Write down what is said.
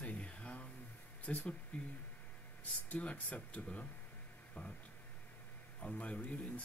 This would be still acceptable, but on my real